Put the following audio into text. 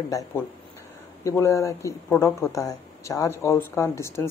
Dipole. ये बोला जा रहा है कि प्रोडक्ट होता है चार्ज और उसका डिस्टेंस।